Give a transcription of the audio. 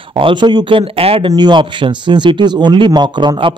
Also, you can add new options since it is only mock round up.